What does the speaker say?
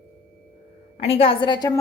आणि गाजराच्या.